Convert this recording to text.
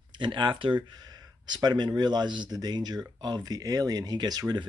And after Spider-Man realizes the danger of the alien, he gets rid of